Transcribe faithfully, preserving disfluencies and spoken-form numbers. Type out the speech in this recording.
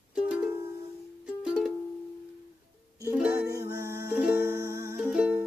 今では。